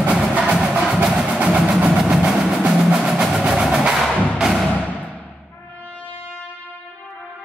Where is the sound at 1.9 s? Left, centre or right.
Centre.